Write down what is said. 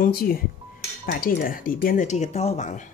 工具，把这个里边的这个刀往。